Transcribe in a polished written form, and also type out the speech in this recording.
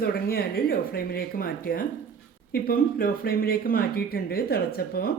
തുടങ്ങിയാൽ ലോ ഫ്ലെയിമിലേക്ക് മാറ്റുക. ഇപ്പം ലോ ഫ്ലെയിമിലേക്ക് മാറ്റിയിട്ടുണ്ട് തിളച്ചപ്പോൾ.